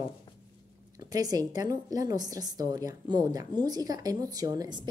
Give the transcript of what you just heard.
Presentano la nostra storia, moda, musica, emozione, spettacolo.